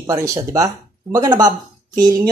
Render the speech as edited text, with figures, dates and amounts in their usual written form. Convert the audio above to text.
Pa rin siya, di ba? Kumbaga, feeling nyo.